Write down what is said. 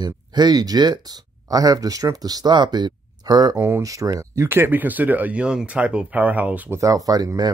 Hey, Jets, I have the strength to stop it. Her own strength. You can't be considered a young type of powerhouse without fighting.